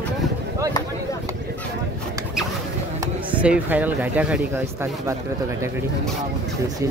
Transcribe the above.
Semifinal घाटाखड़ी का स्थान की बात करें तो घाटाखड़ी।